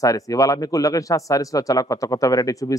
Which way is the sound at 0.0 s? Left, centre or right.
Left.